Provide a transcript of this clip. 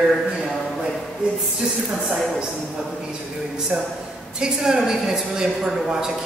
You know, like it's just different cycles in what the bees are doing. So it takes about a week, and it's really important to watch it.